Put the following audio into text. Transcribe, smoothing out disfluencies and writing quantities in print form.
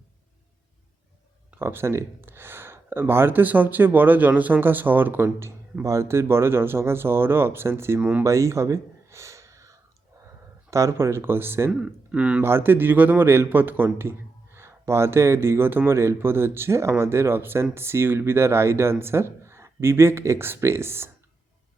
Option A. ভারতের সবচেয়ে বড় জনসংখ্যা শহর কোনটি? ভারতের বড় জনসংখ্যা শহরও অপশান সি, মুম্বাই হবে। তারপরের কোশ্চেন, ভারতের দীর্ঘতম রেলপথ কোনটি? ভারতের দীর্ঘতম রেলপথ হচ্ছে আমাদের option C will be the right answer, Vivek Express.